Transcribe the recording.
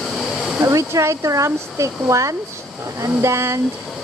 We tried to rumstick once, and then